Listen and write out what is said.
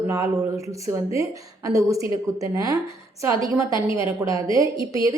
4 holes வந்து அந்த ஊசியில் குத்துனேன். ஸோ அதிகமாக தண்ணி வரக்கூடாது. இப்போ எது.